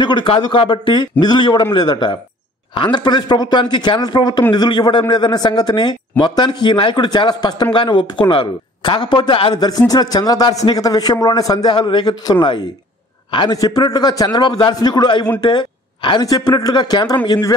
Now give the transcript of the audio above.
దార్శనికుడు కాదు కాబట్టి నిధులు ఇవ్వడం లేదట. ఆంధ్రప్రదేశ్ ప్రభుత్వానికి కేంద్ర ప్రభుత్వం నిధులు ఇవ్వడం లేదనే సంగతిని మొత్తానికి ఈ నాయకుడు చాలా స్పష్టంగానే ఒప్పుకున్నారు. కాకపోతే ఆయన దర్శించిన చంద్ర దార్శనికత విషయంలోనే సందేహాలు రేకెత్తుతున్నాయి. ఆయన చెప్పినట్లుగా చంద్రబాబు దార్శనికుడు అయి ఉంటే ఆయన చెప్పినట్లుగా కేంద్రం 8,000